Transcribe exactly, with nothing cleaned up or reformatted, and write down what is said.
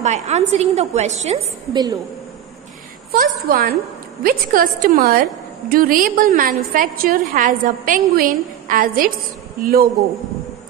By answering the questions below. First one, which customer durable manufacturer has a penguin as its logo?